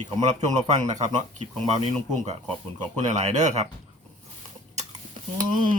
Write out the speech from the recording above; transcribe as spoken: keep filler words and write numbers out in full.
ที่เขามารับชมรับฟังนะครับเนาะคลิปของเบานี้ลุงพุ่งก็ขอบคุณขอบคุณหลายๆเด้อครับ อืม